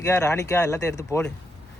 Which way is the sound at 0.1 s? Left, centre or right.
Centre.